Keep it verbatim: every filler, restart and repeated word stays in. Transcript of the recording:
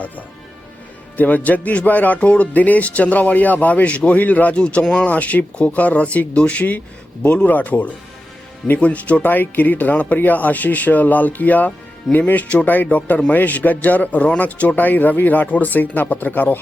હતા. તેમજ જગદીશભાઈ રાઠોડ, દિનેશ ચંદ્રાવાડિયા, ભાવેશ ગોહિલ, રાજુ ચૌહાણ, આશિફ ખોખર, રસિક દોશી, બોલુ રાઠોડ, નિકુંજ ચોટાઈ, કિરીટ રાણપરિયા, આશીષ લાલકિયા, નિમેશ ચોટાઈ, ડોક્ટર મહેશ ગજ્જર, રોનક ચોટાઈ, રવિ રાઠોડ સહિતના પત્રકારો.